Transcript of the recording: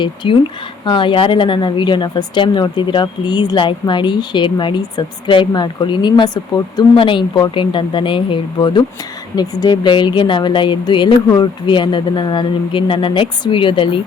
Tune. ಯಾರೆಲ್ಲ ನನ್ನ ವೀಡಿಯೋನ ಫಸ್ಟ್ ಟೈಮ್ ನೋಡ್ತಿದ್ದೀರಾ, ಪ್ಲೀಸ್ ಲೈಕ್ ಮಾಡಿ, ಶೇರ್ ಮಾಡಿ, ಸಬ್ಸ್ಕ್ರೈಬ್ ಮಾಡ್ಕೊಳ್ಳಿ. ನಿಮ್ಮ ಸಪೋರ್ಟ್ ತುಂಬಾ ಇಂಪಾರ್ಟೆಂಟ್ ಅಂತಲೇ ಹೇಳ್ಬೋದು. ನೆಕ್ಸ್ಟ್ ಡೇ ಬೆಳಗ್ಗೆ ನಾವೆಲ್ಲ ಎದ್ದು ಎಲ್ಲಿಗೆ ಹೊರಟ್ವಿ ಅನ್ನೋದನ್ನು ನಾನು ನಿಮಗೆ ನನ್ನ ನೆಕ್ಸ್ಟ್ ವೀಡಿಯೋದಲ್ಲಿ.